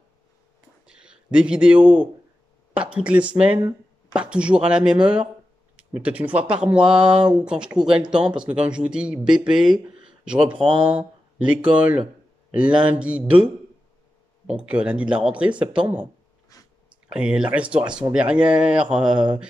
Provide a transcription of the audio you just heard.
Des vidéos, pas toutes les semaines, pas toujours à la même heure, mais peut-être une fois par mois ou quand je trouverai le temps, parce que comme je vous dis, BP, je reprends l'école lundi 2, donc lundi de la rentrée, septembre, et la restauration derrière.